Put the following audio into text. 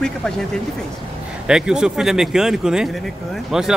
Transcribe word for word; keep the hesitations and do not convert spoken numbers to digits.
Explica pra gente, a gente fez. É que o seu filho é mecânico, né? Ele é mecânico. Vamos tirar.